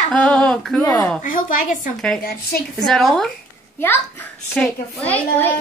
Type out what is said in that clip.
Oh, cool. Yeah. I hope I get something good. Shake it. Is that all of them? Yep. Okay. Wait, wait.